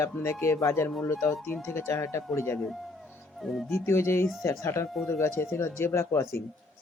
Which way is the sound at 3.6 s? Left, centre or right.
Left.